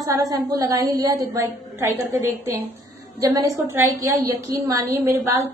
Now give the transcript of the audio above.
सारा शैम्पू लगा ही लिया तो एक बार ट्राई करके देखते हैं। जब मैंने इसको ट्राई किया, यकीन मानिए मेरे बाल।